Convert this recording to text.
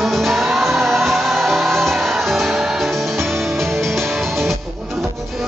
I wanna hold your